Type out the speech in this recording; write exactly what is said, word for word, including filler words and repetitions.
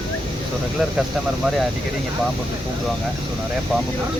So regular customer மாதிரி அடிக்கடி இங்கே பாம்புக்கு கூப்பிடுவாங்க. ஸோ நிறையா பாம்பு பிடிச்சி.